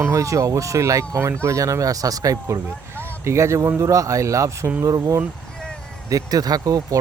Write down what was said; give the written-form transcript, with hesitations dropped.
হয়েছে অবশ্যই like comment করে জানাবে আর সাবস্ক্রাইব করবে। ঠিক আছে বন্ধুরা, I love Sundarban, দেখতে থাকো।